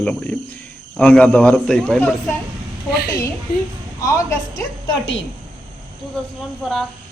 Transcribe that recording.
முடியும். அவங்க அந்த வரத்தை பயன்படுத்தி 2014 August 13. 2001 4.